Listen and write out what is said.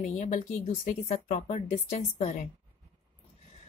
नहीं है, बल्कि एक दूसरे के साथ प्रॉपर डिस्टेंस पर है।